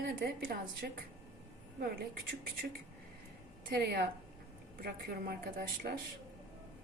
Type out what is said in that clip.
De birazcık böyle küçük küçük tereyağı bırakıyorum arkadaşlar.